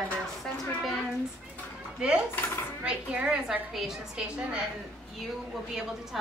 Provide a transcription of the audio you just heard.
The sensory bins. This right here is our creation station, and you will be able to tell.